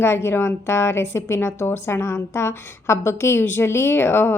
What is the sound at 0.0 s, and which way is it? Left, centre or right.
A woman's voice, left.